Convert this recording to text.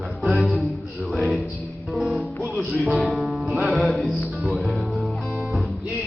Картатій жилеті, буду жити на радість поета. І